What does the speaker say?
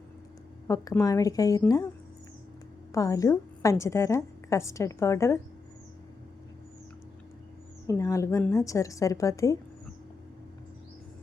ఒక్క మామిడికాయ ఉన్న పాలు, పంచదార, కస్టర్డ్ పౌడర్, ఈ నాలుగున్న సరిపోతాయి.